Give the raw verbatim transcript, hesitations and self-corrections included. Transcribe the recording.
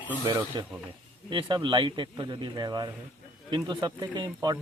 একটু বেরোতে হবে। এসব লাইট একটু যদি ব্যবহার হয়, কিন্তু সব থেকে ইম্পর্টেন্ট।